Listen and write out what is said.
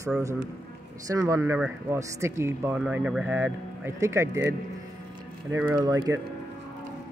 Frozen. Cinnamon bun never, well, sticky bun I never had. I think I did. I didn't really like it.